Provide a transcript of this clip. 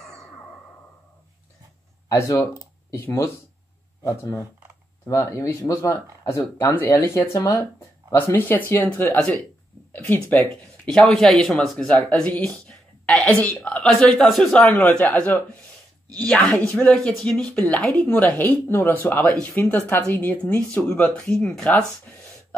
Also, ich muss, warte mal, ich muss mal, also ganz ehrlich jetzt einmal, was mich jetzt hier interessiert, also Feedback, ich habe euch ja eh schon was gesagt, also was soll ich dazu sagen, Leute, also, ja, ich will euch jetzt hier nicht beleidigen oder haten oder so, aber ich finde das tatsächlich jetzt nicht so übertrieben krass.